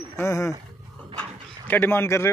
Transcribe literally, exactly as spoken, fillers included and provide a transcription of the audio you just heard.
हाँ हाँ, क्या डिमांड कर रहे हो?